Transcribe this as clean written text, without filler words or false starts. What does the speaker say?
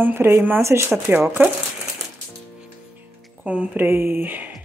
Comprei massa de tapioca. Comprei